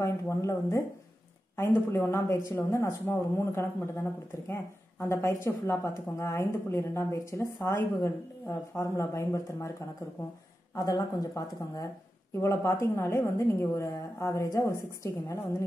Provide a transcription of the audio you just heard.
1ல் வந்து 5.1ஆம் பயிற்சியில் வந்து நான் சும்மா ஒரு 3 கணக்கு மட்டும் தானே கொடுத்துருக்கேன். அந்த பயிற்சியை ஃபுல்லாக பார்த்துக்கோங்க. 5.2ஆம் பயிற்சியில் சாய்வுகள் ஃபார்முலா பயன்படுத்துகிற மாதிரி கணக்கு இருக்கும், அதெல்லாம் கொஞ்சம் பார்த்துக்கோங்க. இவ்வளோ பார்த்தீங்கனாலே வந்து நீங்கள் ஒரு ஆவரேஜாக ஒரு 60க்கு மேலே வந்து.